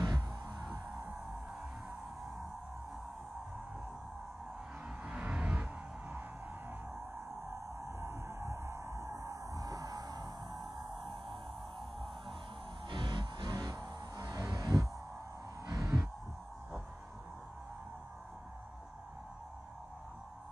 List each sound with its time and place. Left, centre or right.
0.0 s music: right
5.0 s music: centre
7.8 s music: right
12.8 s music: right
13.6 s music: right
14.5 s a sound: right